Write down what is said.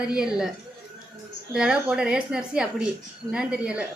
மாதிரியே இல்லை. இந்த தடவை போட்ட ரேஷன் அரிசி அப்படி என்னன்னு தெரியலை.